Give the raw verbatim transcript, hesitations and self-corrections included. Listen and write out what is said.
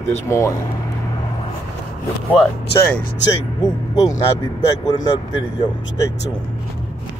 This morning. Your boy, James J. Woo Woo. And I'll be back with another video. Stay tuned.